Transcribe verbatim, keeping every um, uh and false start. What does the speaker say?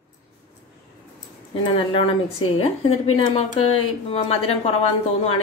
ഇങ്ങനെ നല്ലോണം മിക്സ് ചെയ്യുക. എന്നിട്ട് പിന്നെ നമുക്ക് മധുരം കുറവാന്ന് തോന്നുവാണെങ്കിൽ.